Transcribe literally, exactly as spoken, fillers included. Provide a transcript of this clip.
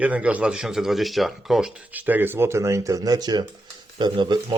jeden grosz dwa tysiące dwadzieścia, koszt cztery złote na internecie. Pewno by,